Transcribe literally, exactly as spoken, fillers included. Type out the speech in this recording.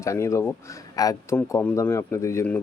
জানিয়ে দেবো একদম কম দামে আপনাদের জন্য।